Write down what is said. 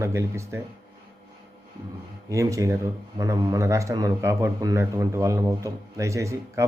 గెలిపిస్తే ఏం చేయలేరు. మనం మన రాష్ట్రాన్ని మనం కాపాడుకున్నటువంటి వాళ్ళం అవుతాం. దయచేసి.